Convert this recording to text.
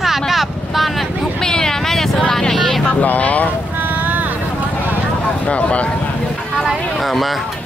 ค่ะกับตอนทุกปีนะแม่จะซื้อร้านนี้ หรอ ไป อะไร มา